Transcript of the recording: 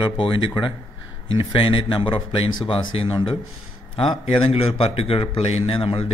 പോയിന്റിൽ കൂടെ infinite number of planes pass ചെയ്യുന്നുണ്ട്. ആ ഏതെങ്കിലും ഒരു പർട്ടിക്കുലർ പ്ലെയിനെ നമ്മൾ